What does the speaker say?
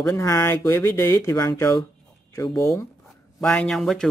Đến 2 của fx dx thì bằng trừ 4. 3 nhân với trừ.